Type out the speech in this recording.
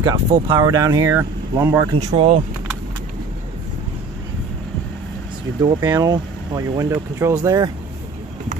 Got full power down here, lumbar control. See your door panel, all your window controls there.